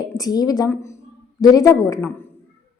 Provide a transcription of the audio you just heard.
ജീവിതം ദുരിതപൂർണം.